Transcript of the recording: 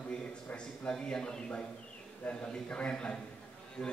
Lebih ekspresif lagi, yang lebih baik dan lebih keren lagi.